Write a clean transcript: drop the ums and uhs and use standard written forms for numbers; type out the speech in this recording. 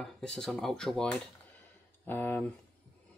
This is on ultra wide.